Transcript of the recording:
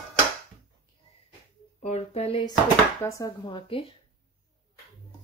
और पहले इसको हल्का सा घुमा के।